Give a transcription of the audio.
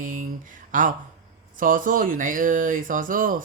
เอาซอโซ่อยู่ไหนเอ่ยซอโซ่